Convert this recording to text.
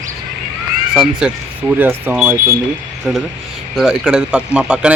Sunset, సూర్యాస్తమయం అవుతుంది ఇక్కడ. మా పక్కనే.